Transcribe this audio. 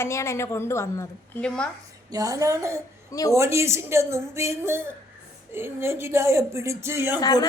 തന്നെയാണ് എന്നെ കൊണ്ടുവന്നത് അല്ലുമ്മ. ഞാനാണ് പോലീസിന്റെ മുമ്പിൽ നിന്ന് നജിലായെ പിടിച്ച് ഞാൻ.